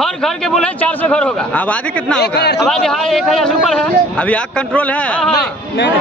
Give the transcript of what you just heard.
घर घर के बोले 400 घर होगा। आबादी कितना होगा? आबादी हाँ 1000 से ऊपर है। अभी आग कंट्रोल है? हाँ।